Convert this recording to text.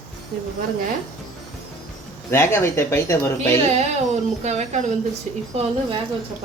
இப்போ பாருங்க, வேக வைத்த பைத்த பருப்பை கீரை ஒரு முக்கால் வேக்காடு வந்துருச்சு. இப்போ வந்து வேக வச்ச.